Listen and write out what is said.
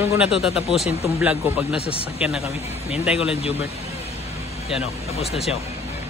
Doon ko na to tatapusin tong vlog ko pag nasa sasakyan na kami. Nihintay ko lang Jubert. Yan o, tapos na siya o.